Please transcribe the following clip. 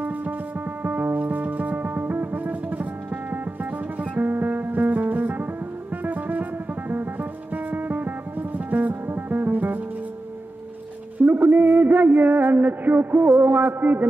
Nekkni dayen nettcukku ɣef i